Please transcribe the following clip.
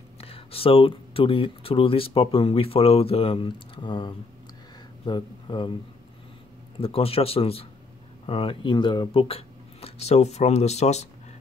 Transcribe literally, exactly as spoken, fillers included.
So to, the, to do this problem, we follow the um, uh, the um, the constructions uh, in the book. So from the source,